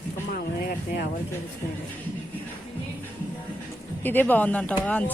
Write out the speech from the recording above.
మామూలుగా కట్టినాయి, ఎవరికి చేపించుకునేది. ఇదే బాగుందంటావా?